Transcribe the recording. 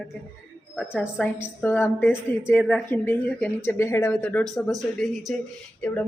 કે 50-60 તો આમ ટેસ્ટથી ચેર રાખીને બેસી શકે, નીચે બેહાડ્યા હોય તો 150-200 બેસી જાય એવડા.